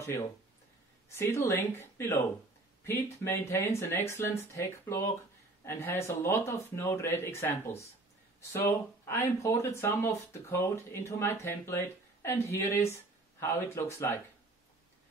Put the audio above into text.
See the link below. Pete maintains an excellent tech blog and has a lot of Node-RED examples. So I imported some of the code into my template and here is how it looks like.